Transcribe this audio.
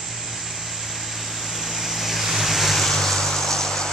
(no speech)